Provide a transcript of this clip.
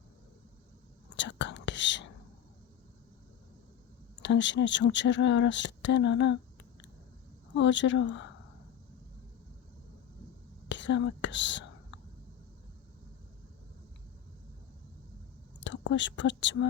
착한 귀신. 당신의 정체를 알았을 때 나는 어지러워. 기가 막혔어. 돕고 싶었지만.